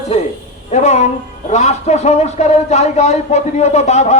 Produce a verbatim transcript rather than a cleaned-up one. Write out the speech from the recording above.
এবং রাষ্ট্র সংস্কারের জায়গায় প্রতিনিয়ত বাধা।